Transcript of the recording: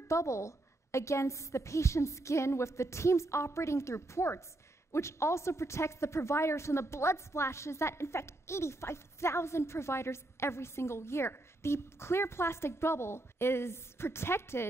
Bubble against the patient's skin with the teams operating through ports, which also protects the providers from the blood splashes that infect 85,000 providers every single year. The clear plastic bubble is protected.